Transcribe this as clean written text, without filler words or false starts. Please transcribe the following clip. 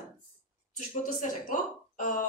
Což proto se řeklo.